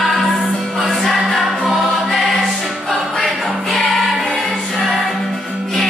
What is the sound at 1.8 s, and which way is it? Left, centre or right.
Music, centre.